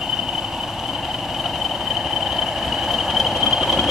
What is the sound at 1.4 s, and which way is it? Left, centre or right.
Vehicle, centre.